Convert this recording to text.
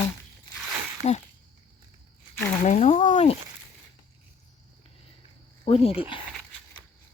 นะ ดอกน้อยๆ อุ้ย นี่ดิ